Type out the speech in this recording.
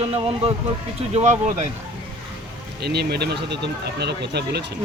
জন্য বন্ধ, কোনো কিছু জবাবও দেয় না। এ নিয়ে ম্যাডামের সাথে তো আপনারা কথা বলেছেন?